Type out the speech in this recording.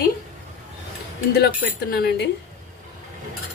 ఇందులోకి పెడుతున్నానండి.